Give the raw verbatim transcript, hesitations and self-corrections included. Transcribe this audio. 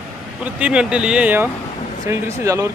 पूरे तीन घंटे लिए यहाँ सिणधरी से जालोर।